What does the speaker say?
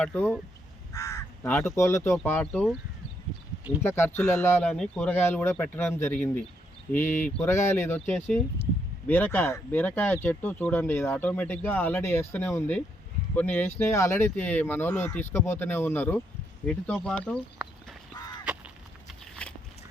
పాటు నాటుకోళ్ళతో పాటు ఇంట్లో ఖర్చులు వెళ్ళాలని కూరగాయలు కూడా పెట్టడం జరిగింది. ఈ కూరగాయలు ఇది వచ్చేసి బీరకాయ చెట్టు చూడండి, ఇది ఆటోమేటిక్గా ఆల్రెడీ వేస్తూనే ఉంది. కొన్ని వేసినాయి ఆల్రెడీ మన వాళ్ళు తీసుకుపోతూనే ఉన్నారు. వీటితో పాటు.